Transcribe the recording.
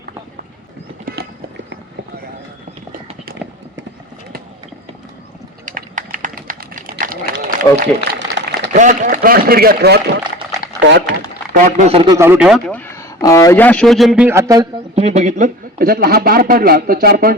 Okay, trot, trot speed घ्या. Trot, trot, trot मध्ये circle चालू ठेवा. या शो जम्पिंग आता तुम्ही बघितलं, त्याच्यातला हा बार पडला तर 4.